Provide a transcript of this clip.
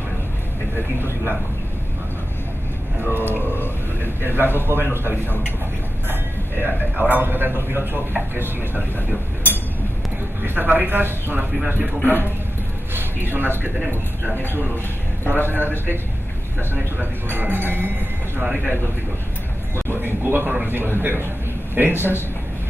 Entre tintos y blancos. El blanco joven lo estabilizamos por frío. Ahora vamos a catar el 2008, que es sin estabilización. Estas barricas son las primeras que compramos y son las que tenemos. O sea, han hecho todas las añadas de Sketch las han hecho las mismas barricas. Es una barrica del 2002. En Cuba con los racimos enteros. Prensas.